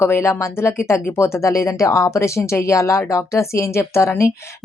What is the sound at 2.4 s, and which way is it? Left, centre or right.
Speech, left.